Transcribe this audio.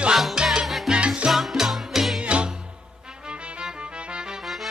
Pa' ustedes que son los míos.